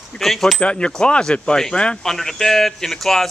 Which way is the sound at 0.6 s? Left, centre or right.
Left.